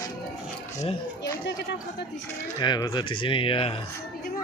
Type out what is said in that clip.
Ya. Ya udah kita foto di sini. Ya, foto di sini ya.